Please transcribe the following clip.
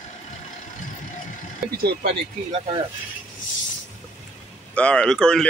Picture panic clean like a rat. All right, we're currently.